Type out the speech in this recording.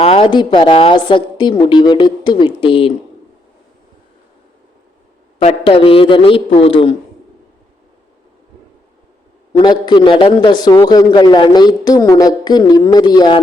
ஆதி பராசக்தி முடிவெடுத்து விட்டேன். பட்ட வேதனை போதும். உனக்கு நடந்த சோகங்கள் அனைத்தும் உனக்கு நிம்மதியான.